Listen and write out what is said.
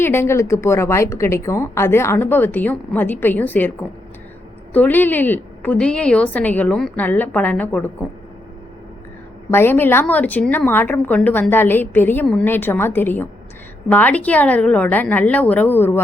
இடங்களுக்கு போகிற வாய்ப்பு கிடைக்கும். அது அனுபவத்தையும் மதிப்பையும் சேர்க்கும். தொழிலில் புதிய யோசனைகளும் நல்ல பலனை கொடுக்கும். பயமில்லாமல் ஒரு சின்ன மாற்றம் கொண்டு வந்தாலே பெரிய முன்னேற்றமாக தெரியும். வாடிக்கையாளர்களோட நல்ல உறவு உருவாகும்.